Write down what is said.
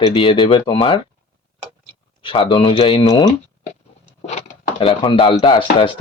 দিয়ে দেবে তোমার স্বাদ অনুযায়ী নুন। আর এখন ডালটা আস্তে আস্তে।